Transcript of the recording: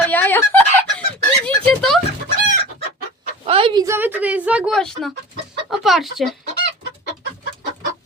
Jaja. Widzicie to? Oj, widzowie, tutaj jest za głośno. O, patrzcie.